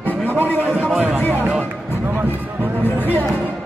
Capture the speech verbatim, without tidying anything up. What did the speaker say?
Venga, público, necesitamos energía. Energía.